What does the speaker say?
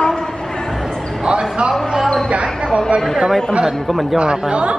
Có mấy tấm hình của mình với Ngọc.